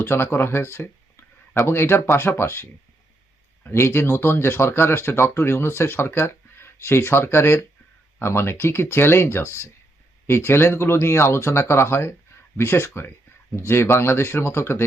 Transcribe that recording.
আলোচনা করা হয়েছে। এবং এটার পাশাপাশি এই যে নতুন যে সরকার আসছে, ডক্টর ইউনূসের সরকার, সেই সরকারের মানে কি কি চ্যালেঞ্জ আছে, এই চ্যালেঞ্জগুলো নিয়ে আলোচনা করা হয়। বিশেষ করে যে বাংলাদেশের মতো একটা